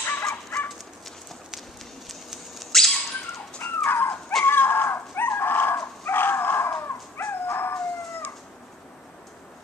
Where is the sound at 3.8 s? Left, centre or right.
Left.